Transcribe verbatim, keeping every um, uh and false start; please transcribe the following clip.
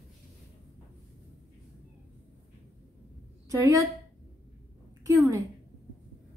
차렷 경례.